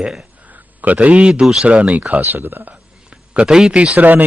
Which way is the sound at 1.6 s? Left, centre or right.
Right.